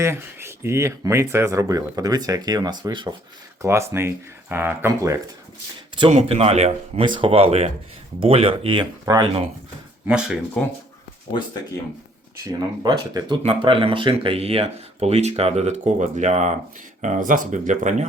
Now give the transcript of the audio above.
І ми це зробили. Подивіться, який у нас вийшов класний комплект. В цьому пеналі ми сховали бойлер і пральну машинку. Ось таким чином. Бачите, тут над пральною машинкою є поличка додаткова для засобів для прання.